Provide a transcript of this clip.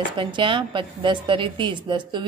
10 પંચા 10 તરી 30, 10 તો.